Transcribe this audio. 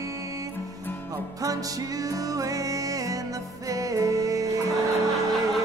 I'll punch you in the face.